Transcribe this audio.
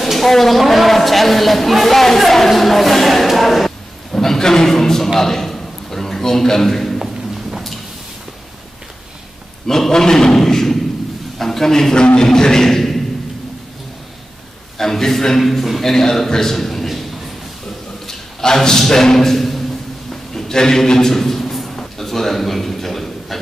Oo wada noqono waan jecelnahay, laakiin Ilaahay saacadna nooga. I'm coming from Somalia, from my home country. Not only Mogadishu, I'm coming from interior. I'm different from any other person from here. I've spent, to tell you the truth, that's what I'm going to tell you.